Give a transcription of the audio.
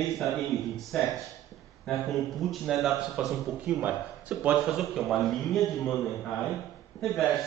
Da N27, né? Com o put, né, dá para você fazer um pouquinho mais. Você pode fazer o quê? Uma linha de Mannerheim reversa.